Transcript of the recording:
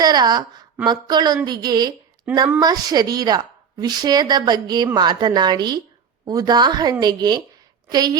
ನಂತರ ಮಕ್ಕಳೊಂದಿಗೆ ನಮ್ಮ ಶರೀರ ವಿಷಯದ ಬಗ್ಗೆ ಮಾತನಾಡಿ. ಉದಾಹರಣೆಗೆ, ಕೈಯ.